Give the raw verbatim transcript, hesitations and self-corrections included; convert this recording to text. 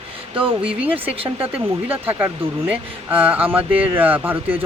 তো উইভিংয়ের সেকশনটাতে মহিলা থাকার দরুনে আহ, আমাদের আহ, ভারতীয়।